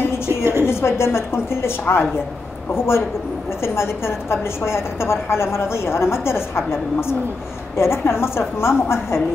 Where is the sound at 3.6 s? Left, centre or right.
Left.